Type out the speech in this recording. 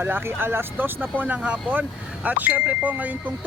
Lucky, alas 2 na po ng hapon. At syempre po ngayon pong